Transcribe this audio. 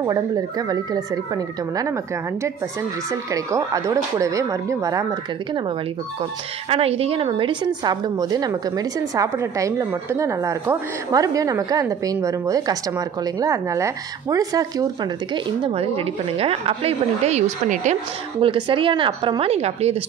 உடம்புல இருக்க வலிகளை சரி பண்ணிக்கிட்டோம்னா நமக்கு 100% ரிசல்ட் கிடைக்கும். அதோட கூடவே மறுபடியும் வராமல் இருக்கிறதுக்கு நம்ம வழிவகுக்கும். ஆனால் இதையே நம்ம மெடிசன் சாப்பிடும்போது நமக்கு மெடிசன் சாப்பிட்ற டைமில் மட்டும்தான் நல்லாயிருக்கும். மறுபடியும் நமக்கு அந்த பெயின் வரும்போது கஷ்டமாக இருக்கும் இல்லைங்களா? அதனால் முழுசாக க்யூர் பண்ணுறதுக்கு இந்த மாதிரி ரெடி பண்ணுங்கள். அப்ளை பண்ணிவிட்டு யூஸ் பண்ணிவிட்டு உங்களுக்கு சரியான அப்புறமா நீங்கள் அப்படியே இதை